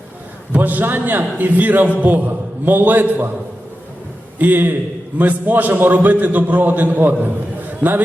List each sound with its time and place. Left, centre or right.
0.5 s a man's voice: right
4.4 s a man's voice: right